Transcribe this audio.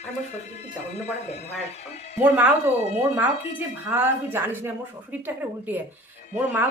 আর মোর শ্বশুরের কি জঘন্য পড়া ব্যবহার। মোর মাও তো, মোর মাও কি যে ভাল তুই জানিস না, মোর শ্বশুরটা একটা উল্টে। মোর মা।